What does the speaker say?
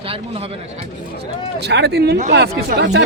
3.5 মণ plus কিছুটা, 4।